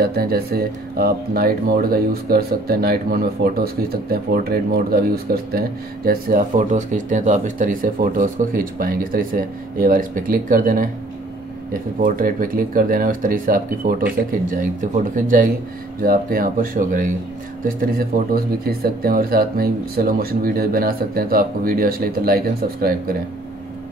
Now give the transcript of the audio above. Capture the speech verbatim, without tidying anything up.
जाते हैं। जैसे आप नाइट मोड का यूज़ कर सकते हैं, नाइट मोड में फ़ोटोज़ खींच सकते हैं, पोर्ट्रेट मोड का भी यूज़ कर सकते हैं। जैसे आप फ़ोटोज़ खींचते हैं तो आप इस तरीके से फ़ोटोज़ को खींच पाएंगे। इस तरीके से एक बार इस पर क्लिक कर देना है या फिर पोर्ट्रेट पे क्लिक कर देना है, उस तरीके से आपकी फ़ोटो से खिंच जाएगी। तो फ़ोटो खिंच जाएगी जो आपके यहाँ पर शो करेगी। तो इस तरीके से फ़ोटोज़ भी खींच सकते हैं और साथ में ही slow motion video भी बना सकते हैं। तो आपको वीडियो अच्छी लगी तो like and subscribe करें।